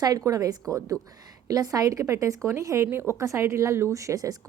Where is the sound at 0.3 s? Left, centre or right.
Right.